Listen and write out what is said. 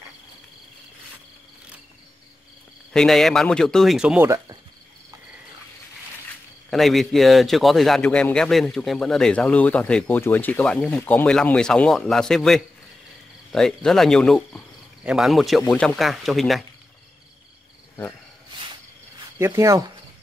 Hình này em bán 1,4 triệu, hình số 1 ạ. Cái này vì chưa có thời gian chúng em ghép lên, chúng em vẫn là để giao lưu với toàn thể cô chú anh chị các bạn nhé. Có 15 16 ngọn là xếp V. Đấy, rất là nhiều nụ. Em bán 1.400.000 cho hình này. Đó. Tiếp theo.